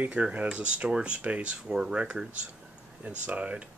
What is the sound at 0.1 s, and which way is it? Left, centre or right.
Speech, right.